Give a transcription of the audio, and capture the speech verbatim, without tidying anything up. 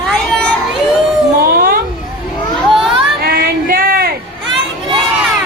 Mom and Dad.